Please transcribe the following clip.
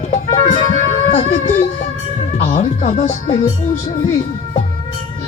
তাকে তুই আর কাঁদাস নে রে পৌষালী।